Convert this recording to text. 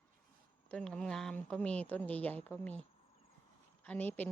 ต้นงามๆก็มีต้นใหญ่ ๆ ก็มี อันนี้เป็น